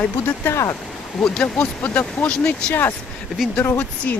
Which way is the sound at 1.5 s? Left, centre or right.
Left.